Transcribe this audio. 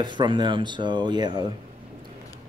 From them, so yeah.